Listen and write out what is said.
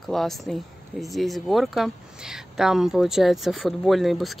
Классный. Здесь горка. Там, получается, футбольный,